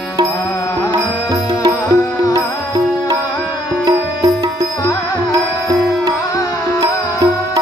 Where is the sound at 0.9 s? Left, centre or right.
Right.